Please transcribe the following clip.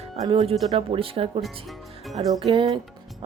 আমি ওর জুতোটা পরিষ্কার করছি আর ওকে।